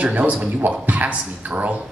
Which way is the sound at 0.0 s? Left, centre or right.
Right.